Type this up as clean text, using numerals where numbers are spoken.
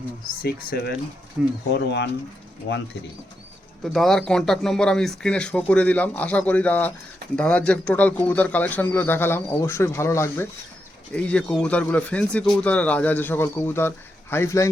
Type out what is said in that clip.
67 4113। তো দাদার contact number আমি স্ক্রিনে শো করে দিলাম। আশা করি দাদার যে টোটাল কবুতর কালেকশানগুলো দেখালাম, অবশ্যই ভালো লাগবে। এই যে কবুতরগুলো, ফেন্সি কবুতর রাজা, যে সকল কবুতর হাই ফ্লাইং।